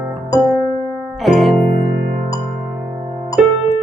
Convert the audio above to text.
F.